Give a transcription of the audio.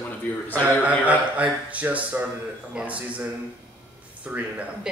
One of your, is that your era? I just started it. I'm on season 3 now.